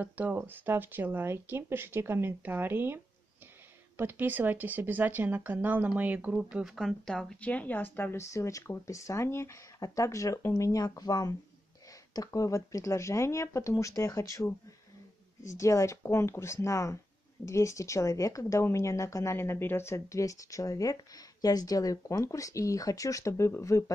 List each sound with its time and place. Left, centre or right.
0.0 s speech: right
6.3 s speech: centre
7.3 s speech: left
8.2 s a woman's voice: left
12.3 s a woman's voice: left